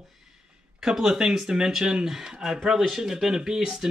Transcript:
A couple of things to mention. I probably shouldn't have been a beast.